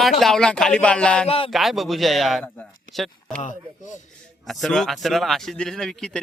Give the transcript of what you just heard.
लावला, खाली पाडला. काय बबुशा यार. अथर्वाला आशीष दिलीस ना विकी तरी.